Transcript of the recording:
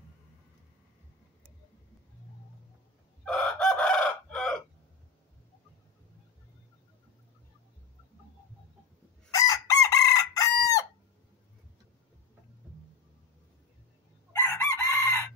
(no speech)